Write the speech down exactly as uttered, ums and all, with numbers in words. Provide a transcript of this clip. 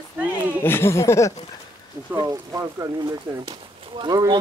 So Juan's got a new nickname. What were you?